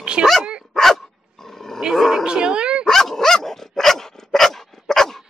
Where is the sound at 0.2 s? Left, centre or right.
Centre.